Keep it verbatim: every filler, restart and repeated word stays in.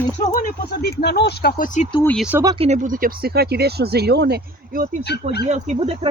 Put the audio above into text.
Чого не посадить на ножках оці туї? Собаки не будуть обсихати, вічно зелене, і оті всі поділки, буде.